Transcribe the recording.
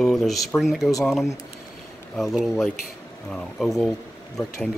There's a spring that goes on them, a little like, I don't know, oval rectangular.